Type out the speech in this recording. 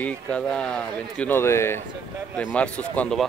Y cada 21 de marzo es cuando va.